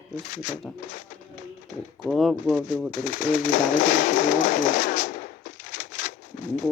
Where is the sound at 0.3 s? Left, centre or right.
Left.